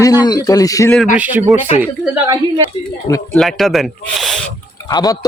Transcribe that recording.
খালি শিলের বৃষ্টি পড়ছে। লাইটটা দেন আবার তো।